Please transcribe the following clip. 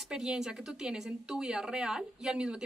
Experiencia que tú tienes en tu vida real y al mismo tiempo.